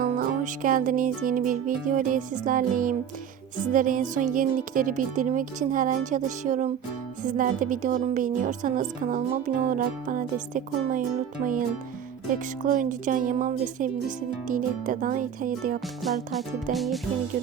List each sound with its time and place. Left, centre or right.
0.0 s a woman's voice: right
12.3 s a woman's voice: right
16.7 s music: centre